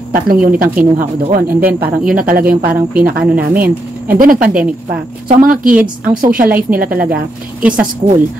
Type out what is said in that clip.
Tatlong unit ang kinuha ko doon. And then parang yun na talaga yung parang pinakaano namin. And then nag-pandemic pa. So ang mga kids, ang social life nila talaga is sa school.